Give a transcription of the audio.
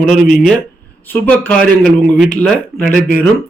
உணர்வீங்க. சுப காரியங்கள் உங்கள் வீட்டில் நடைபெறும்.